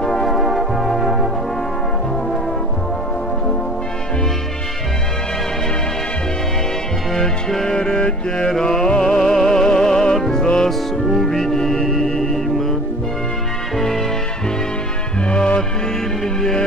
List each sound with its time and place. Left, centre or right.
0.0 s music: centre
0.3 s music: centre
7.2 s music: centre
13.7 s music: centre
15.2 s music: left
16.3 s music: centre